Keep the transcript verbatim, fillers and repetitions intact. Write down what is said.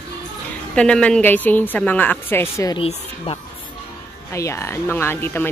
Ito naman guys, yung sa mga accessories box. Ayan, mga dito may